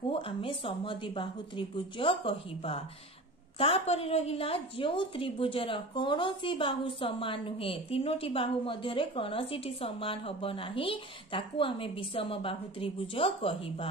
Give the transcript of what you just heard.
ଆମେ ସମଦ୍ୱିବାହୁ ତ୍ରିଭୁଜ କହିବା। ତାପରେ ରହିଲା, ଯେଉଁ ତ୍ରିଭୁଜର କୌଣସି ବାହୁ ସମାନ ନୁହେଁ, ତିନୋଟି ବାହୁ ମଧ୍ୟରେ କୌଣସିଟି ସମାନ ହବ ନାହିଁ, ତାକୁ ଆମେ ବିଷମ ବାହୁ ତ୍ରିଭୁଜ କହିବା।